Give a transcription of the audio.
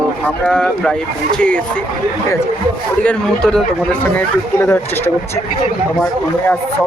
আমরা প্রায় পৌঁছে গেছি, ঠিক আছে। ওদিকের মুহূর্তটা তোমাদের সঙ্গে একটু তুলে ধরার চেষ্টা করছি। আমার ফোনে আর সব।